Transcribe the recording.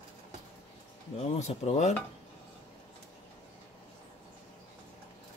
Lo vamos a probar.